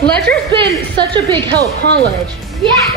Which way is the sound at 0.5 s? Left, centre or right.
Centre.